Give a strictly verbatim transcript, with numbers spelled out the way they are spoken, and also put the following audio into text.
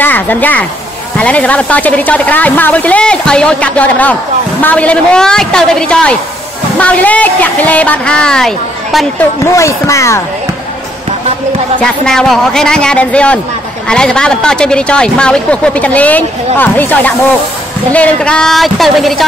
សន្យាឥឡូវនេះសម្រាប់បន្តចេញពីរីចយទៅក្រោយមកវិញលេងអីអូកាប់យកតែម្ដងមកវិញលេងមួយទៅវិញរីចយមកវិញលេងចាក់ពីលេបាត់ហើយបន្ទុកមួយស្មើចាស្នាបងអូខេណាញ៉ាដេនស៊ីអូនឥឡូវសបាបន្តចេញពីរីចយមកវិញពោះពោះពីចន្លេងអរីចយដាក់មកចន្លេងក្រោយទៅវិញរីចយ។